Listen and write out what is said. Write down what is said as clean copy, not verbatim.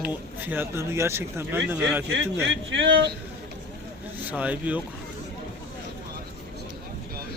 O fiyatlarını gerçekten ben de merak ettim de sahibi yok.